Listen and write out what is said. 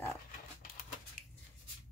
Up.